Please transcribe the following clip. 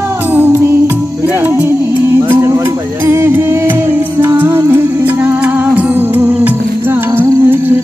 में रहने दो, एहसान तेरा होगा मुझ।